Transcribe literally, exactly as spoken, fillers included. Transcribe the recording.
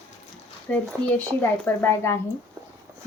तर ही अशी diaper bag आहे.